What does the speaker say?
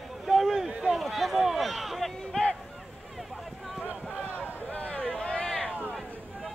Go in, fella, come on!